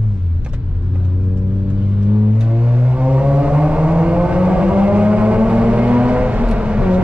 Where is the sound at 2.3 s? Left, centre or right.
Right.